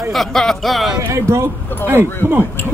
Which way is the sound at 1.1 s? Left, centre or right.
Right.